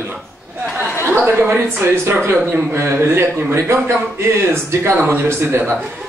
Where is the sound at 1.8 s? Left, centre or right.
Right.